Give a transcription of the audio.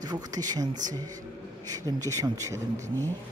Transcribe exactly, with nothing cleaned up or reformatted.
dwa tysiące siedemdziesiąt siedem dni.